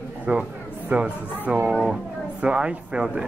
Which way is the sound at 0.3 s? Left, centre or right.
Right.